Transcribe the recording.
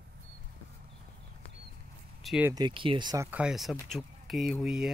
ये देखिए शाखाएं सब झुकी हुई है।